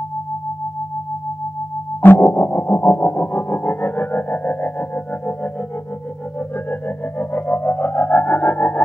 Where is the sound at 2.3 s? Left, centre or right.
Left.